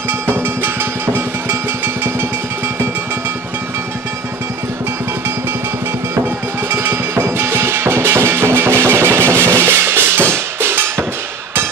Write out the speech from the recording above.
(no speech)